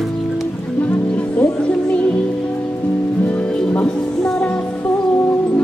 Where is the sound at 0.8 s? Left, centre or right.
Centre.